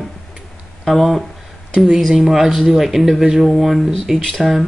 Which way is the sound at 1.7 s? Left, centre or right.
Centre.